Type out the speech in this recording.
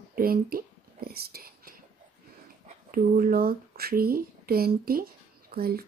20 base 20. 2 log 3 20 equal.